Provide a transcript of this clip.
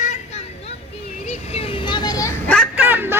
തക്കം.